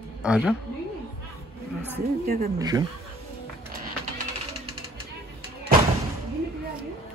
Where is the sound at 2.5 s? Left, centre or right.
Centre.